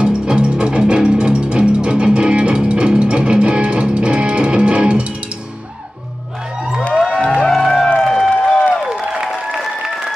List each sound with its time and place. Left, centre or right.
0.0 s music: right
7.1 s music: left
7.4 s music: centre